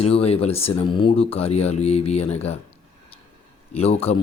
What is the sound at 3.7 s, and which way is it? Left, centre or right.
Speech, left.